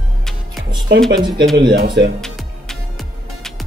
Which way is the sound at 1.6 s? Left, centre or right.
Right.